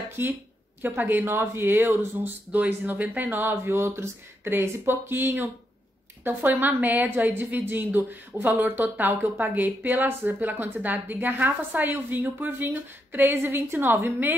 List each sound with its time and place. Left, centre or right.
0.2 s a woman's voice: right
2.2 s a woman's voice: right
3.6 s mantra: right
4.5 s a woman's voice: right